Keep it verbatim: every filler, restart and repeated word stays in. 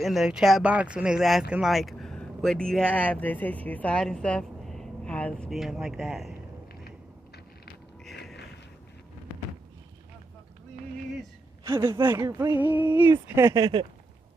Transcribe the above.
In the chat box when they was asking, like, what do you have that takes you side and stuff, I was being like that. Motherfucker, please. Motherfucker, please.